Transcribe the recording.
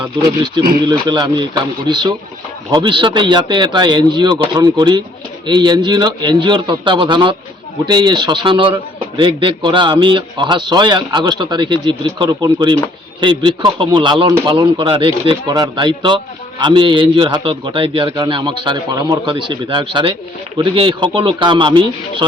দূৰদৃষ্টিভংগী লৈ পেলাই আমি এই কাম কৰিছোঁ। ভৱিষ্যতে ইয়াতে এটা NGO গঠন কৰি এই NGOৰ তত্বাৱধানত গোটেই এই শ্মশানৰ ৰেখ দেখ কৰা, আমি অহা 6 আগষ্ট তাৰিখে যি বৃক্ষৰোপণ কৰিম, সেই বৃক্ষসমূহ লালন পালন কৰা, ৰেখ দেখ কৰাৰ দায়িত্ব আমি এই NGOৰ হাতত গতাই দিয়াৰ কাৰণে আমাক ছাৰে পৰামৰ্শ দিছে, বিধায়ক ছাৰে। গতিকে এই সকলো কাম আমি।